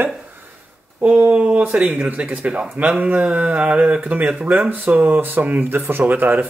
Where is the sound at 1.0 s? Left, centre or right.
Right.